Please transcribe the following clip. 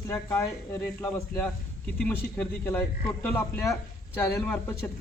बसल्या, काय रेटला बसल्या, किती म्हशी खरेदी केलाय, टोटल आपल्या चॅनलमार्फत.